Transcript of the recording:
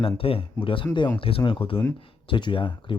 한테 무려 3대0 대승을 거둔 제주야. 그리고.